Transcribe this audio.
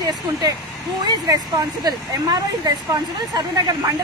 చేసుకుంటే who is responsible? MRO is responsible. Saroornagar mandal.